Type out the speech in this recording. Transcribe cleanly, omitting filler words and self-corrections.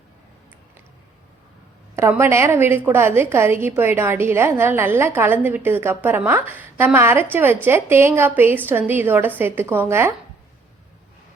ரொம்ப நேரம் விடக்கூடாது, கருகி போயிடும் அடியில். அதனால் நல்லா கலந்து விட்டதுக்கப்புறமா நம்ம அரைச்சி வச்ச தேங்காய் பேஸ்ட் வந்து இதோட சேர்த்துக்கோங்க.